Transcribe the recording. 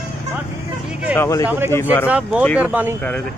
ٹھیک ہے۔ السلام علیکم۔ شیخ صاحب، بہت مہربانی۔